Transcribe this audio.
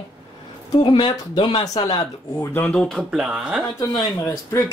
Pour mettre dans ma salade ou dans d'autres plats. Hein. Maintenant, il ne me reste plus